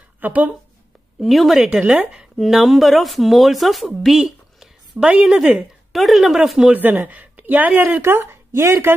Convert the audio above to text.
அப்போ நியூமரேட்டர்ல number of moles of B by என்னது? Total number of moles தானே. யார் யார் இருக்கா? ஏ இருக்காங்க.